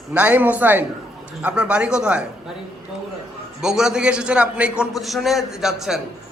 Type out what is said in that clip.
নাইম হোসাইন, আপনার বাড়ি কোথায়? বগুড়া থেকে এসেছেন। আপনি কোন পজিশনে যাচ্ছেন?